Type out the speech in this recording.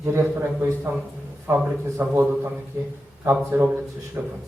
Директора якоїсь там фабрики, заводу, там, які капці роблять чи шльопанці.